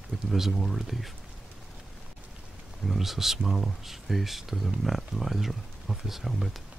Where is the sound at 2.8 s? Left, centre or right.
Centre.